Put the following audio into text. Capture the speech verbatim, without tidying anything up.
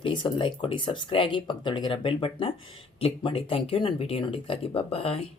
Please ಒಂದು like ಕೊಡಿ, subscribe ಆಗಿ ಪಕ್ಕದೊಳಗಿರೋ ಬೆಲ್ ಬಟನ್ನ ಕ್ಲಿಕ್ ಮಾಡಿ. Thank you ನನ್ನ ವಿಡಿಯೋ ನೋಡಿದ್ದಕ್ಕಾಗಿ. ಬಾಯ್.